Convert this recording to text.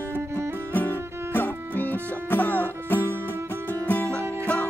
Kaping sapas.